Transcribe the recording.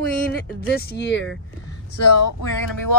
This year. So we're gonna be